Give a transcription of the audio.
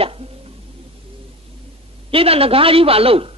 ကျေးသားနဂါးကြီးပါလို့။